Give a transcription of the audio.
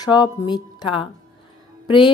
সব মিথ্যা। প্রেম।